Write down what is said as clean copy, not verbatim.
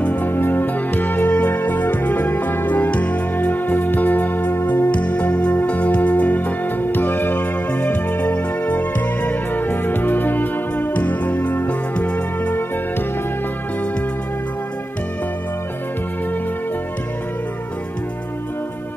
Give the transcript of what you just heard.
(no speech)